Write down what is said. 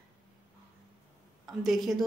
अब देखिए।